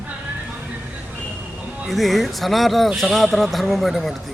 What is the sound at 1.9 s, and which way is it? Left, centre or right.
A man's voice, centre.